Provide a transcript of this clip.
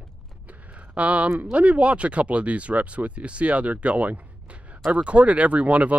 Let me watch a couple of these reps with you, see how they're going. I recorded every one of them.